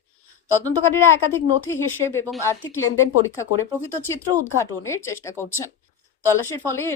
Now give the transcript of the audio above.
তদন্তকারীরা একাধিক নথি, হিসেব এবং আর্থিক লেনদেন পরীক্ষা করে প্রকৃত চিত্র উদ্ঘাটনের চেষ্টা করছেন। তল্লাশির ফলে